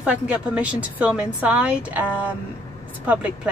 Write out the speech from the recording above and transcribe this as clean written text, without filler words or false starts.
If I can get permission to film inside, it's a public place.